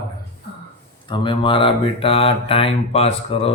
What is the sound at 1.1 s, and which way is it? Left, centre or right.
Speech, centre.